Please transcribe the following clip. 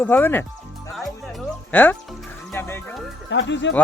ફાવે ને? હે?